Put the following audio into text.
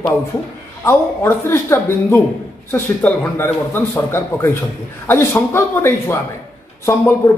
ପାଉଛୁ। ଆଉ 38ଟା ବିନ୍ଦୁ ସେ ଶୀତଳ ଭଣ୍ଡାରେ ବର୍ତ୍ତମାନ ସରକାର ପକାଇଛନ୍ତି। ଆଜି ସଂକଳ୍ପ ନେଇଛୁ ଆମେ ସମ୍ବଲପୁର।